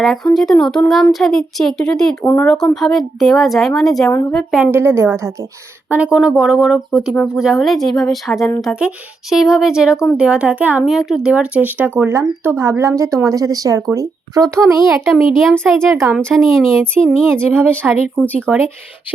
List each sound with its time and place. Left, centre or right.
0.0 s a woman's voice: centre
4.1 s a woman's voice: left
4.7 s a woman's voice: right
5.9 s a woman's voice: centre
10.8 s a woman's voice: centre; by 15.1 s right
15.1 s a woman's voice: centre
15.9 s a woman's voice: right
16.3 s speech: centre
17.5 s speech: right